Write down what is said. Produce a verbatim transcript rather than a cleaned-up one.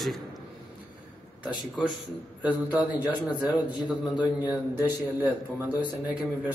Ta shikosh rezultatin gjashtë me zero, të gjithë do të mendojnë një ndeshje e lehtë, por mendoj se ne kemi vlerësuar.